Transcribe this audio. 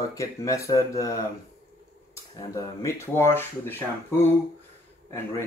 Bucket method and a mitt wash with the shampoo and rinse.